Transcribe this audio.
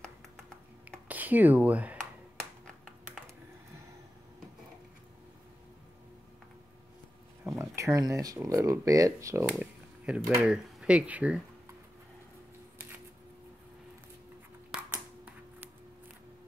Q. I'm going to turn this a little bit so we get a better picture.